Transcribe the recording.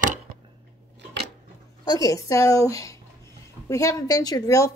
Okay, so we haven't ventured real